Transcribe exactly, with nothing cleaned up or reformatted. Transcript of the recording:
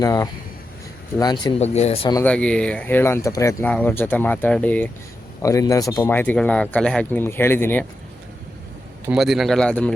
ಲಾಂಚಿನ ಬಗ್ಗೆ ಸಣ್ಣದಾಗಿ ಹೇಳೋಂಥ ಪ್ರಯತ್ನ, ಅವ್ರ ಜೊತೆ ಮಾತಾಡಿ ಅವರಿಂದ ಸ್ವಲ್ಪ ಮಾಹಿತಿಗಳನ್ನ ಕಲೆ ಹಾಕಿ ನಿಮ್ಗೆ ಹೇಳಿದ್ದೀನಿ. ತುಂಬ ದಿನಗಳಾದ ಮೇಲೆ.